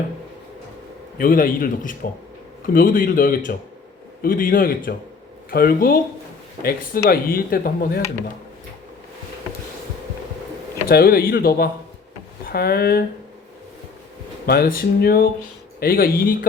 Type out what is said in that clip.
여기다 2를 넣고 싶어. 그럼 여기도 2를 넣어야겠죠. 여기도 2 넣어야겠죠. 결국 x가 2일 때도 한번 해야 된다. 자, 여기다 2를 넣어봐. 8 마이너스 16, a가 2니까.